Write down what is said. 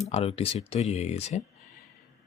আরও একটি সিট তৈরি হয়ে গেছে।